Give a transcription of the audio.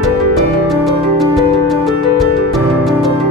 (no speech)